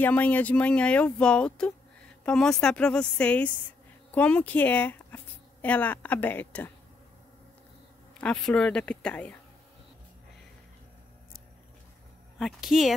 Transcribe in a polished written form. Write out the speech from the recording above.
E amanhã de manhã eu volto para mostrar para vocês como que é ela aberta, a flor da pitaia. Aqui